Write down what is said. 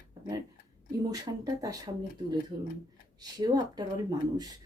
আপনার ইমোশানটা তার সামনে তুলে ধরুন। সেও আফটার অল মানুষ।